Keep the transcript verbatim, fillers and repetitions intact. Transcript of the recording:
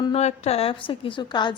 অন্য একটা অ্যাপসে কিছু কাজ।